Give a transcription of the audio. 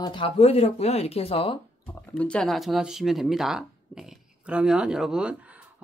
다 보여드렸고요. 이렇게 해서 문자나 전화 주시면 됩니다. 네, 그러면 여러분.